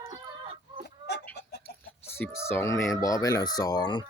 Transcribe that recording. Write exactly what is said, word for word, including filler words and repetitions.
สิบสองแม่บอไปแล้วสอง